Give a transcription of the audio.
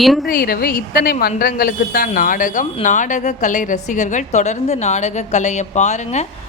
இன்று இரவு இத்தனை மன்றங்களுக்கு தான் நாடகம். நாடக கலை ரசிகர்கள் தொடர்ந்து நாடக கலையை பாருங்கள்.